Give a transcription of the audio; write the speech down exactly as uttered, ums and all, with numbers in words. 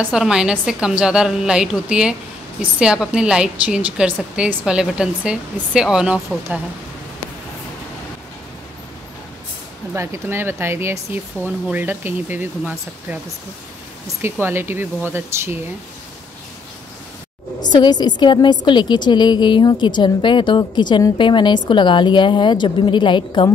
Plus और minus से कम ज़्यादा लाइट होती है, इससे आप अपनी लाइट चेंज कर सकते हैं इस वाले बटन से, इससे ऑन ऑफ होता है। और बाकी तो मैंने बता ही दिया, ये फ़ोन होल्डर कहीं पे भी घुमा सकते हो आप इसको, इसकी क्वालिटी भी बहुत अच्छी है। सो गाइस, इसके बाद मैं इसको लेके चले गई हूँ किचन पे। तो किचन पे मैंने इसको लगा लिया है। जब भी मेरी लाइट कम।